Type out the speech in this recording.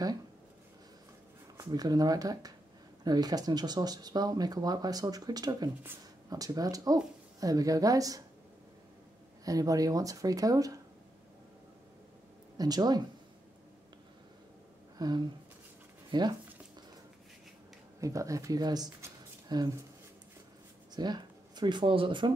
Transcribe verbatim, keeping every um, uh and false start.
Okay. Probably good in the right deck. No, you cast an into sorcery spell, make a white white soldier creature token. Not too bad. Oh, there we go, guys. Anybody who wants a free code? Enjoy. Um, yeah. Leave that there for you guys. Um, so yeah, three foils at the front.